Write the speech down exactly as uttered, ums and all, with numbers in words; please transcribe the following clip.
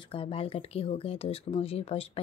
उसका बाल कट के हो गए तो उसको मौसी।